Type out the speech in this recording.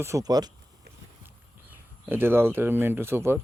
Super, এই যে লাল তীরের মিন্টু সুপার।